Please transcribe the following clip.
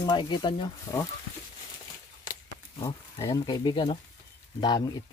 Makikita nyo, oh. Oh, ayan kaibigan, oh. Daming itlog.